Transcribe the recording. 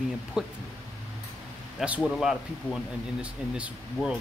Being put through. That's what a lot of people in this world.